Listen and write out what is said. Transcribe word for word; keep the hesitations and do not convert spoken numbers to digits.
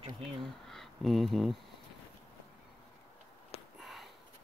Him. Mm-hmm.